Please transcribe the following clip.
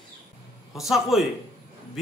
সঁচাকৈ।